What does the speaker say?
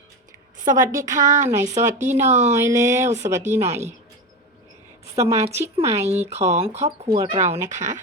สวัสดีค่ะหน่อยสวัสดีหน่อยเร็วสวัสดีหน่อย สมาชิกใหม่ของครอบครัวเรานะคะ